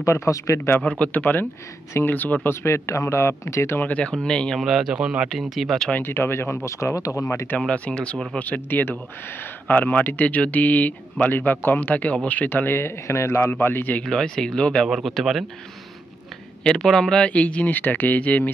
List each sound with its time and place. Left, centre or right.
0.0 s speech: left
0.8 s speech: left
2.5 s speech: left
3.8 s speech: left
4.2 s speech: centre
4.6 s speech: centre
5.3 s speech: centre
6.0 s speech: left
6.6 s speech: left
7.6 s speech: centre; by 13.5 s left
13.6 s speech: left
14.0 s speech: centre
15.0 s speech: centre
16.6 s speech: centre